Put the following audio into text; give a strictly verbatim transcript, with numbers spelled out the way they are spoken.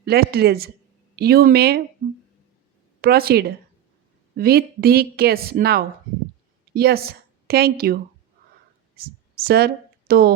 Lestrade, you may proceed with the case now. Yes, thank you, sir. તો.